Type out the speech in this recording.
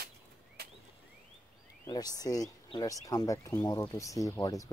Let's see, let's come back tomorrow to see what is